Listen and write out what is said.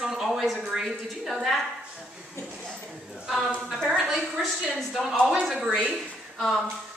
Don't always agree. Did you know that? Apparently Christians don't always agree.